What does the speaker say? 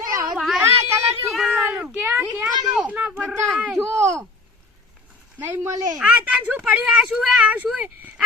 આ કલર क्या क्या देखना पड़ रहा है? જો, નહીં મળે. આ તન શું પડ્યું? આ શું હે? આ શું હે?